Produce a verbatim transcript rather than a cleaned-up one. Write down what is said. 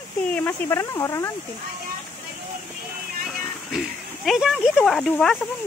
Nanti masih berenang orang nanti. Eh jangan gitu, aduh basah pun.